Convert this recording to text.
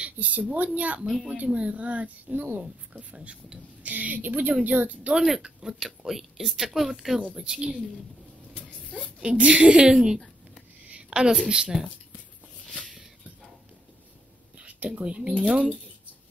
И сегодня мы будем играть, ну, в кафешку. Да. И будем делать домик вот такой, из такой вот коробочки. Она смешная. Такой миньон.